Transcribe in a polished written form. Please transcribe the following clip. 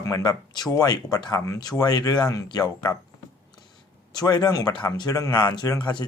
เหมือนแบบช่วยอุปถัมภ์ช่วยเรื่องเกี่ยวกับ ช่วยเรื่องอุปถัมภ์ช่วยเรื่องงานช่วยเรื่องค่าใช้